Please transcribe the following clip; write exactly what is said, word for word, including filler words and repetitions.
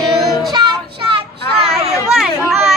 Cha cha cha. Are you one?